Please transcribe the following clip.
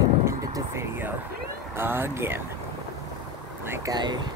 Ended the video again. Like I